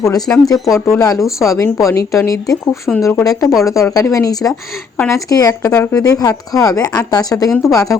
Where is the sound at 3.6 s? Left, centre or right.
Left.